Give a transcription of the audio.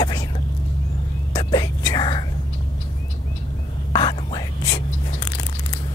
Having the Big John on which.